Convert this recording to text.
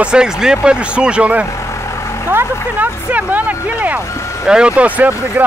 Vocês limpam, eles sujam, né? Todo final de semana aqui, Léo. Aí eu tô sempre